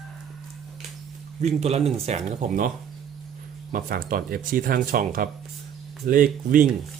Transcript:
วิ่งตัวละ100,000ครับผมเนาะ มาฝากตอน FC ทางช่องครับ เลขวิ่ง